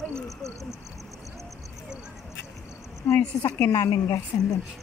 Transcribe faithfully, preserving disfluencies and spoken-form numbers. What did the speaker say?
Ay, sasakyan namin, guys. Andun.